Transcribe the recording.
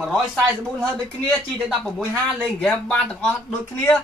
144 Hz ដូចគ្នា GTX 1650 លេងហ្គេមបានទាំងអស់ដូចគ្នា។